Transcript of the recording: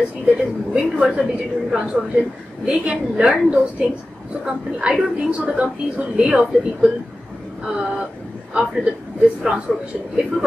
That is moving towards the digital transformation, they can learn those things. So company, I don't think so the companies will lay off the people after this transformation. If a